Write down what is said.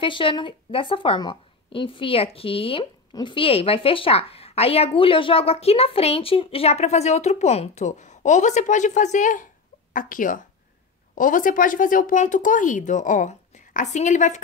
Fechando dessa forma, ó. Enfia aqui, enfiei, vai fechar. Aí, a agulha eu jogo aqui na frente já pra fazer outro ponto. Ou você pode fazer aqui, ó. Ou você pode fazer o ponto corrido, ó. Assim, ele vai ficar.